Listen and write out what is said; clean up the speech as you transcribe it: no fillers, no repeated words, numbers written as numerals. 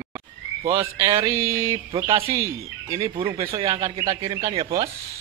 Bos Eri Bekasi, ini burung besok yang akan kita kirimkan ya bos.